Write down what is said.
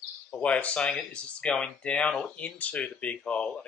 A way of saying it is it's going down or into the big hole.